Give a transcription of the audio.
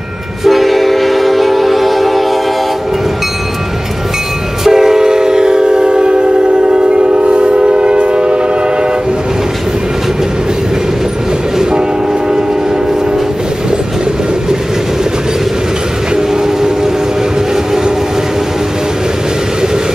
(no speech)